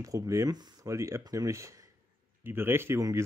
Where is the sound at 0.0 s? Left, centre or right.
Right.